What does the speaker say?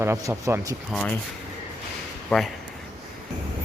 ลับซับซ้อนชิบหาย ไป